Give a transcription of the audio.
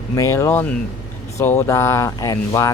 Melon Soda and.